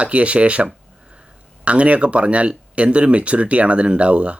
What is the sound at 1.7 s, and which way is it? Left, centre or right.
Speech, right.